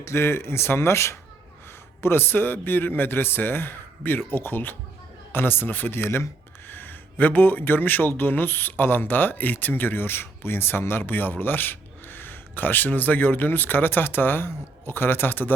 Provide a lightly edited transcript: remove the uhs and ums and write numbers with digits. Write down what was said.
İnsanlar, burası bir medrese, bir okul, ana sınıfı diyelim. Ve bu görmüş olduğunuz alanda eğitim görüyor bu insanlar, bu yavrular. Karşınızda gördüğünüz kara tahta, o kara tahtada.